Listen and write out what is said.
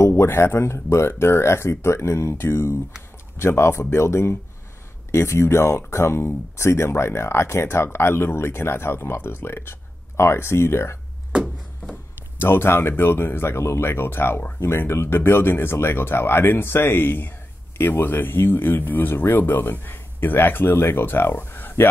What happened, but they're actually threatening to jump off a building if you don't come see them right now. I can't talk. I literally cannot talk them off this ledge. All right, see you there. The whole time the building is like a little Lego tower. You mean the building is a Lego tower. I didn't say it was a huge, it was a real building. It's actually a Lego tower. Yeah.